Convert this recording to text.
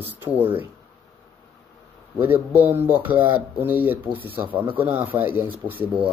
Story. Weh di bumboclaat unu hate pussy so fah? Mek unu a fight against pussy bwoy.